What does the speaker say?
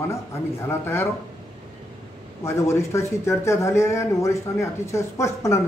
आम्ही घ्यायला तयार आहोत. माझ्या वरिष्ठाशी चर्चा झाली आहे आणि वरिष्ठांनी अतिशय स्पष्टपणाने.